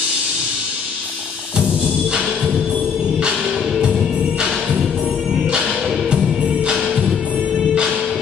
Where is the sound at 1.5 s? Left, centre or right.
Right; by 3.8 s centre.